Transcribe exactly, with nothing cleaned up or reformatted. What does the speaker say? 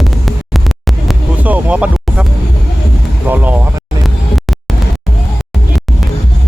ฟูโซ่หัวปลาดุกครับ หล่อๆครับคันนี้